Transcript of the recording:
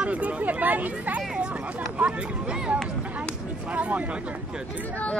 Good hit, buddy. Last one, Catch it.